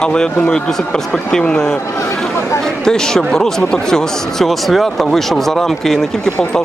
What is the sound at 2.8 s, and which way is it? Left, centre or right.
Speech, centre.